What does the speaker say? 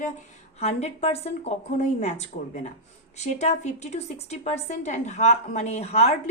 100% কখনোই ম্যাচ করবে না, সেটা 50 to 60% and মানে হার্ডলি।